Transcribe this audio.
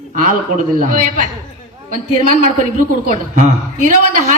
ಹಾಲು ಕೊಡುದಿಲ್ಲ. ಯಪ್ಪ, ಒಂದ್ ತೀರ್ಮಾನ ಮಾಡ್ಕೊರಿ ಇಬ್ರು ಕುಡ್ಕೊಂಡು. ಇರೋ ಒಂದು.